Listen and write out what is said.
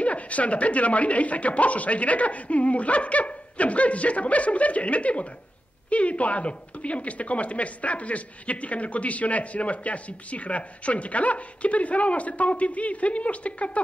45 λαμαρίνα ήρθα και απόσωσα η γυναίκα, μουρλάθηκα, δεν μου βγάζει τη ζέστη από μέσα μου, δεν βγαίνει με τίποτα. Ή το άλλο, που πήγαμε και στεκόμαστε μέσα στις τράπεζες γιατί είχαν air condition έτσι να μας πιάσει ψύχρα σον και καλά και περιφερόμαστε τότε δήθεν είμαστε κατά.